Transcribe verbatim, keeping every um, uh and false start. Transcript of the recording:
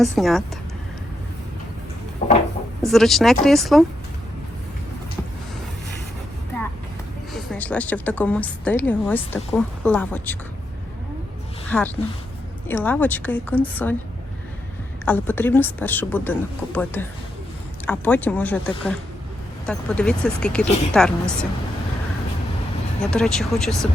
Зняти. Зручне крісло. Так. І знайшла ще в такому стилі ось таку лавочку. Гарно. І лавочка, і консоль. Але потрібно спершу будинок купити, а потім уже таке. Так, подивіться, скільки тут термосів. Я, до речі, хочу собі.